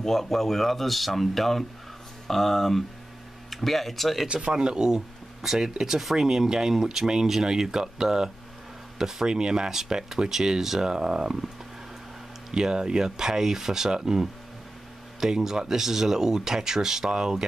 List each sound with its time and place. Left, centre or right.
0.0 s speech: centre
4.3 s speech: right
4.6 s speech: right
5.8 s speech: centre
9.7 s speech: centre